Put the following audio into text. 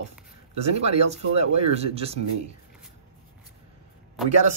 Does anybody else feel that way, or is it just me? We got a